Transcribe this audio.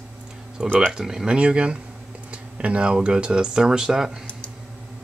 So we'll go back to the main menu again, and now we'll go to thermostat.